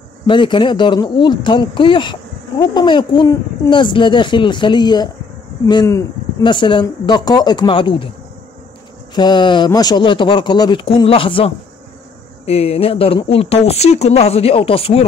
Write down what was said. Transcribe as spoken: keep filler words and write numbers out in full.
ملكة نقدر نقول تلقيح ربما يكون نازلة داخل الخلية من مثلا دقائق معدودة. فما شاء الله تبارك الله بتكون لحظة، إيه، نقدر نقول توثيق اللحظة دي أو تصويرها.